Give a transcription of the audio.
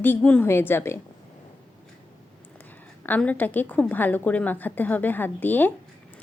দ্বিগুণ হয়ে যাবে। আমড়াটাকে খুব ভালো করে মাখাতে হবে হাত দিয়ে।